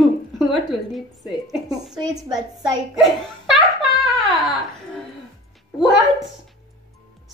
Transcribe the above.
What will it say? Sweet but psycho. What?